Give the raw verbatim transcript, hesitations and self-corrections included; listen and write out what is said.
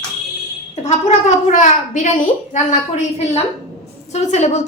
তো ভাপুরা ভাপুরা বিরিয়ানি রান্না করেই ফেললাম। ছোট ছেলে বলতে।